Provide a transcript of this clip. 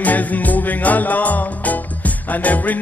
Is moving along, and every